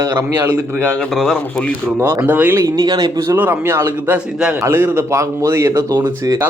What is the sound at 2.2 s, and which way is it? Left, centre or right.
Speech, right.